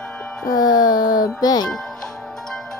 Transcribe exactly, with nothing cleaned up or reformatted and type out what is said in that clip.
Uh, bang.